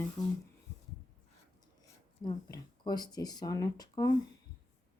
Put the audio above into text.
Dobra, kości i słoneczko.